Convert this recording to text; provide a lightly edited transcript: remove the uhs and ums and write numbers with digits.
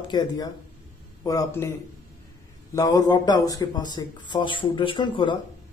कह दिया और आपने लाहौर वापडा हाउस के पास एक fast food restaurant खोला।